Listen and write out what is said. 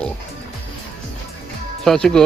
자, 지금.